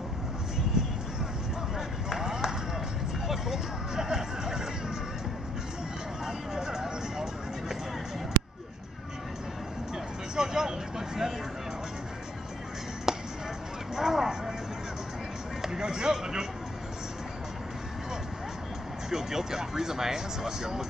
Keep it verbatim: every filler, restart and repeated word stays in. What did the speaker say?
Go, Joe. Here you go, Joe. I feel guilty. I'm freezing my ass off here. I'm looking.